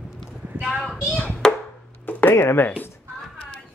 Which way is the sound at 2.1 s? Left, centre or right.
Left.